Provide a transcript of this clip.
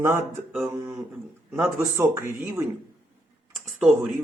Надвисокий рівень з того рівня.